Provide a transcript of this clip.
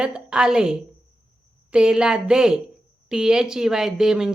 आले. तेला दे, THEY, दे म्हणजे.